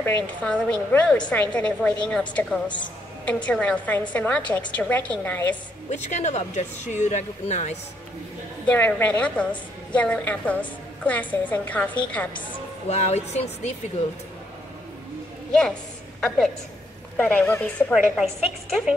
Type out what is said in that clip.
And following road signs and avoiding obstacles until I'll find some objects to recognize. Which kind of objects do you recognize? There are red apples, yellow apples, glasses and coffee cups. Wow, it seems difficult. Yes, a bit. But I will be supported by 6 different